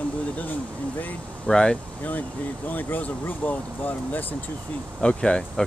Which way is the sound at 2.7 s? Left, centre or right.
Left.